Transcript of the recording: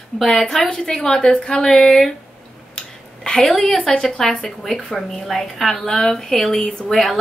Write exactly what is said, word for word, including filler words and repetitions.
But tell me what you think about this color. Hailey is such a classic wig for me. Like, I love Hailey's wig. I